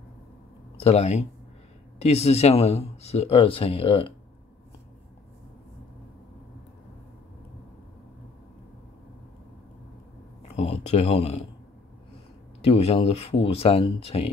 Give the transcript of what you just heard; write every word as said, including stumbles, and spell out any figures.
再来，第四项呢是二乘以二。哦，最后呢，第五项是负三乘以。